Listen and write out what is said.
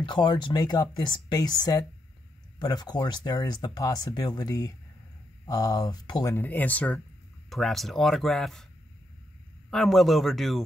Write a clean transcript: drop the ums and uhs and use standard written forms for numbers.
Cards make up this base set, but of course there is the possibility of pulling an insert, perhaps an autograph. I'm well overdue